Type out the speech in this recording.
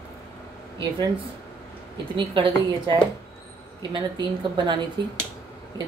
ये फ्रेंड्स इतनी कड़ गई है चाय कि मैंने 3 कप बनानी थी, ये।